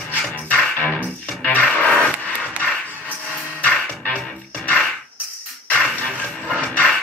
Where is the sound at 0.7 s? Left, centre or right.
Left.